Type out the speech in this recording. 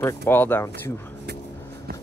Brick wall down too.